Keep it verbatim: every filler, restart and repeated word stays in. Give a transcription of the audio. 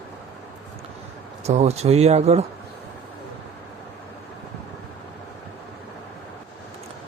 તો જોઈએ આગળ.